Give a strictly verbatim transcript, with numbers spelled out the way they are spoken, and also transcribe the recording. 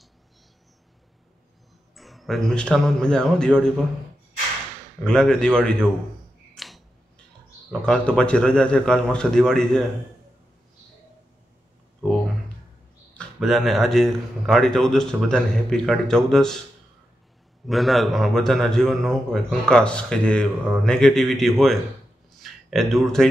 મિષ્ટાન મજા આવે દિવાળી પર, લાગે દિવાળી જેવું. તો કાલ તો પાછી રજા છે, કાલ મસ્ત દિવાળી છે. તો બધાને આજે કાળી ચૌદસ છે, બધાને હેપી કાળી ચૌદસ. બધા બધાના જીવનનો કંકાસ કે જે નેગેટિવિટી હોય એ દૂર થઈ.